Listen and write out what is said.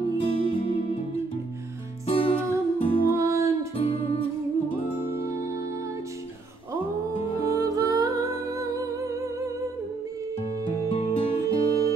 Need someone to watch over me.